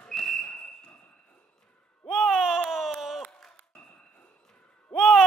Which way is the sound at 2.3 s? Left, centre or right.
Centre.